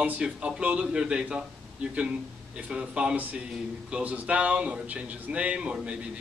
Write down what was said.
Once you've uploaded your data, you can, if a pharmacy closes down or changes name, or maybe the